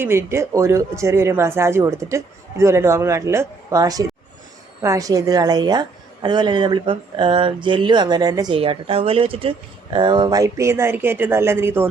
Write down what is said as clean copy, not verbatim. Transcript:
Minute ഒരു ചെറിയൊരു massage കൊടുത്തിട്ട് ഇതുപോലെ നോർമൽ വാട്ടറിൽ വാഷ് ചെയ്ത് കളയുക. അതുപോലെ തന്നെ നമ്മളിപ്പം ജെല്ലും അങ്ങനെ തന്നെ ചെയ്യുക കേട്ടോ. ടവൽ വെച്ചിട്ട് വൈപ്പ് ചെയ്യുന്നതായിരിക്കും ഏറ്റവും നല്ലതെന്ന് എനിക്ക് തോന്നുന്നു.